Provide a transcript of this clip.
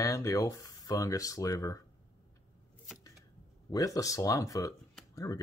And the old Fungus Sliver. With a Slimefoot. There we go.